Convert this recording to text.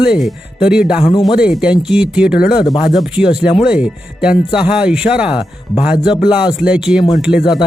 तरी डहाणूमध्ये त्यांची थेट लढत भाजपशी असल्यामुळे त्यांचा हा इशारा भाजपला असल्याचे म्हटले जात.